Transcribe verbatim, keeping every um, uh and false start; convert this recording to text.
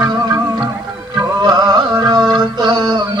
Ratan.